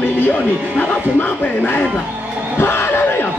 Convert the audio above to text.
Milioni, alafu mambo yanaenda. Haleluya.